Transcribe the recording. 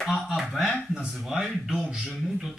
А АБ називають довжину до